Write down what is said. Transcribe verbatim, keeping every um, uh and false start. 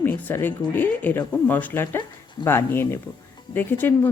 মিক্সারে ঘুরিয়ে এরকম মশলাটা বানিয়ে নেব। দেখেছেন?